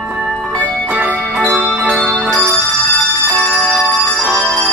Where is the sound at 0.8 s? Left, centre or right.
Right.